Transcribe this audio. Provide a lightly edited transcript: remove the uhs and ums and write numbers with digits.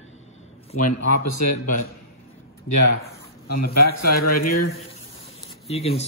Went opposite, but yeah, on the back side right here, you can